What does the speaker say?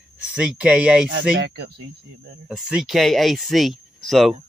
CKAC. Back up so you can see it better. A CKAC. So.